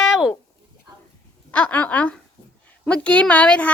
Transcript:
ว เอา เอา เอา เมื่อกี้มาไม่ทัน